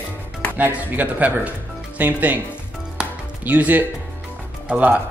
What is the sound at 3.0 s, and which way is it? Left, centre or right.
Music, right.